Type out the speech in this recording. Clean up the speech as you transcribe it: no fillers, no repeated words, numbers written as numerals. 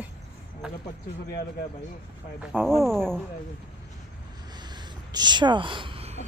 25 रियाल का है भाई, फायदा। ओह अच्छा।